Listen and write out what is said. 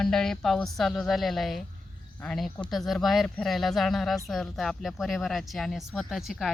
मंडळी, पाऊस चालू झालेला आहे आणि कुठं जर बाहेर फिरायला जाणार असेल तर आपल्या परिवाराची आणि स्वतःची काळजी.